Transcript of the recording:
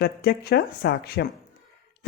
ప్రత్యక్ష సాక్ష్యం.